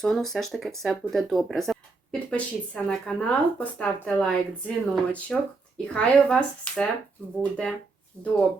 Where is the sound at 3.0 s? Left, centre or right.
Centre.